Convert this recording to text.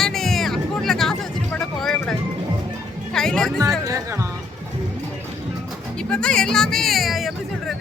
நீ அக்கௌண்ட்ல காசு வச்சுட்டு மட்டும் போகவே கூடாது. கையில இருந்து கேட்கணும். இப்பதான் எல்லாமே எப்படி சொல்றது?